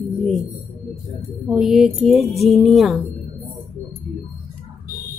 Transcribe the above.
ये और ये की है जीनिया।